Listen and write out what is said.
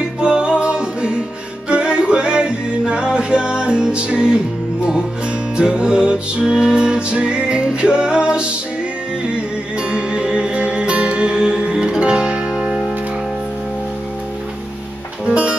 玻璃，对回忆呐喊，寂寞的至今可惜。